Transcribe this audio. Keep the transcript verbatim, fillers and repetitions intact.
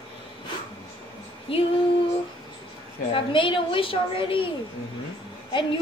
You Okay. have made a wish already. Mm-hmm. And you.